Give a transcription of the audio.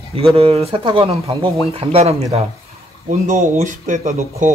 이거를 세탁하는 방법은 간단합니다. 온도 50도에다 놓고.